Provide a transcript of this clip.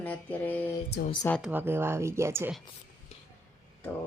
અને અત્યારે જો 7 વાગે આવી ગયા છે. તો.